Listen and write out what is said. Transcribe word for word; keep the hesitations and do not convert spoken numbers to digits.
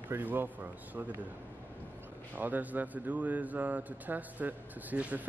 Pretty well for us. Look at this. All that's left to do is uh, to test it to see if it